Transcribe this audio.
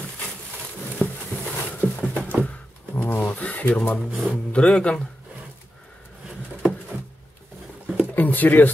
Вот, фирма Dragon. Интересно.